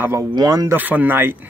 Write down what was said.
Have a wonderful night.